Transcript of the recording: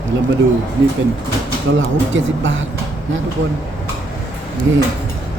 เดี๋ยวเรามาดูนี่เป็นเกาเหลา70 บาทนะทุกคน นี่